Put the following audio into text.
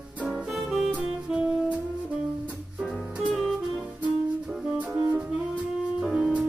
(no speech)